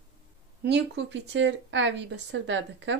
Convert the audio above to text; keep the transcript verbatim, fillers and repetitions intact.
نیو کوپی تر ئاوی بەسەردا دەکەم.